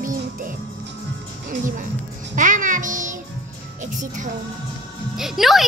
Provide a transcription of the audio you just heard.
Binte. Hindi ba? Bye, Mommy! Exit home. No.